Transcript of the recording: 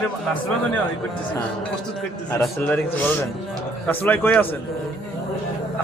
রাসেল ভাই জন্য ই করতেছি, প্রস্তুত করতেছি। আর রাসেল ভাই কিছু বলবেন? রাসেল ভাই কই আছেন?